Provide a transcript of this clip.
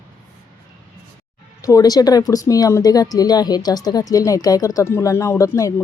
थोडेसे ड्रायफ्रूट्स मी यामध्ये घातलेले आहेत, जास्त घातलेले नाहीत. काय करतात, मुलांना आवडत नाहीत.